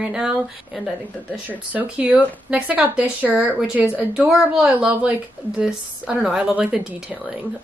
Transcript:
Right now, and I think that this shirt's so cute. Next, I got this shirt, which is adorable. I love like this, I don't know, I love like the detailing.